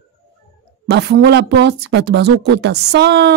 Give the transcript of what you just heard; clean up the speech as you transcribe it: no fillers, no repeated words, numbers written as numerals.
Bafungola porte, bato bazokota sans.